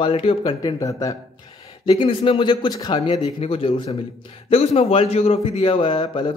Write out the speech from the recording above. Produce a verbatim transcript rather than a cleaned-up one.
Quality of content रहता है, लेकिन इसमें मुझे कुछ खामियां देखने को जरूर से मिली। देखो इसमें वर्ल्ड जियोग्राफी दिया हुआ है, पहले।